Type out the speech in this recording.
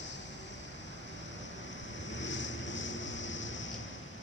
(no speech)